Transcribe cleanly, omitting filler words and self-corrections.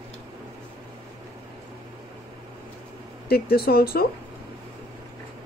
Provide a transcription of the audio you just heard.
Take this also.